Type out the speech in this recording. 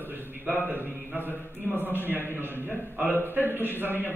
ktoś zrobi Beatę, zmieni nazwę, nie ma znaczenia jakie narzędzie, ale wtedy to się zamienia.